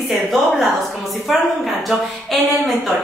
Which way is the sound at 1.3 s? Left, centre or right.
Centre.